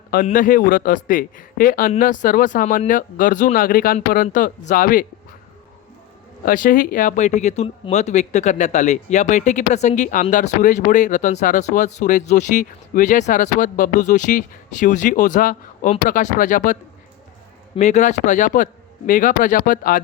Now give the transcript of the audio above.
अन्न हे उरत असते. हे अन्न सर्वसामान्य गरजू नागरिकांपर्यंत जावे असेही या बैठकीतून मत व्यक्त करण्यात आले. या बैठकीप्रसंगी आमदार सुरेश भोळे, रतन सारस्वत, सुरेश जोशी, विजय सारस्वत, बबलू जोशी, शिवजी ओझा, ओमप्रकाश प्रजापत, मेघराज प्रजापत, मेघा प्रजापत आदी.